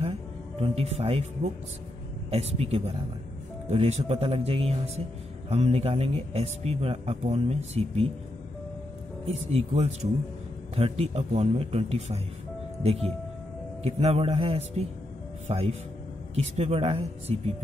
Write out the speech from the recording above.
है 25 books SP के बराबर। तो रेशो पता लग जाएगी यहाँ से। हम निकालेंगे SP upon में CP is equals to 30 upon में 25। देखिए कितना बड़ा है SP, 5, किस पे बड़ा है, CP पे।